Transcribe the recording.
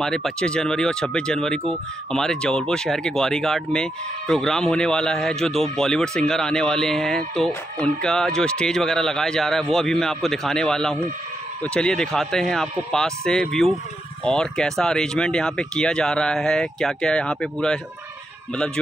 हमारे 25 जनवरी और 26 जनवरी को हमारे जबलपुर शहर के ग्वारीघाट में प्रोग्राम होने वाला है, जो दो बॉलीवुड सिंगर आने वाले हैं, तो उनका जो स्टेज वगैरह लगाया जा रहा है वो अभी मैं आपको दिखाने वाला हूँ। तो चलिए दिखाते हैं आपको पास से व्यू और कैसा अरेंजमेंट यहाँ पे किया जा रहा है, क्या क्या यहाँ पे पूरा मतलब जो।